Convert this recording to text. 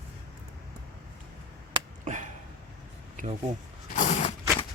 이렇게 하고.